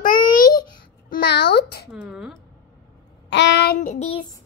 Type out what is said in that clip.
Mouth and these.